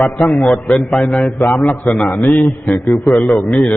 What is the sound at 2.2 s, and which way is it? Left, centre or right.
Speech, left.